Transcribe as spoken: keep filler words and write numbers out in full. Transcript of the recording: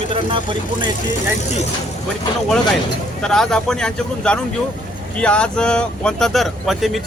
मित्रांना परिपूर्ण याची यांची परिपूर्ण ओळख आहे. तर आज आपण यांच्याकडून जाणून घेऊ की आज अ, कोणता दर कोणत्या मिरची.